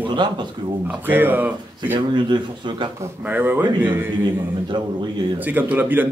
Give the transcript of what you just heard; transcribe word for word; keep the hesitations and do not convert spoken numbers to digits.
Étonnant parce que bon, après, euh, c'est quand même une des forces de Carcas. Bah ouais, ouais, mais maintenant aujourd'hui, c'est quand la bilan.